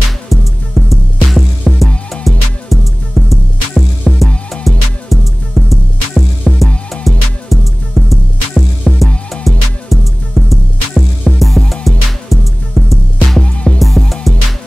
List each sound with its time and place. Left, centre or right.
0.3 s music: centre
13.4 s music: left
13.7 s music: centre